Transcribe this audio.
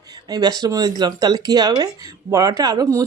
আমি বেসনের মধ্যে দিলাম, তাহলে কী হবে, বড়াটা আরও।